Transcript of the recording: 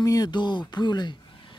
Mie două, puiule.